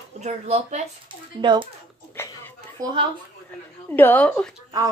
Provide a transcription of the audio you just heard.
George Lopez? No. Full House? No.